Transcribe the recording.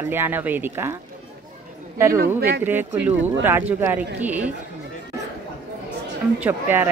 కళ్యాణ వేదిక. అందరూ వ్యతిరేకులు రాజుగారికి చెప్పారు.